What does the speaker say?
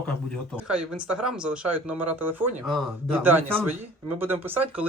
Будь готов. Хай в інстаграм залишають номера телефонів і А, да, ну, там дані свої. І ми будемо писати, коли.